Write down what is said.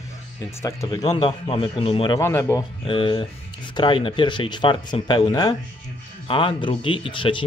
Więc tak to wygląda. Mamy ponumerowane, bo skrajne pierwszy i czwarty są pełne, a drugi i trzeci